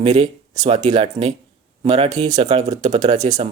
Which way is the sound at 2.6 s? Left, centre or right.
Centre.